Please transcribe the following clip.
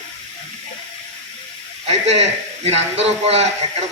అయితే మీరందరూ కూడా ఎక్కడ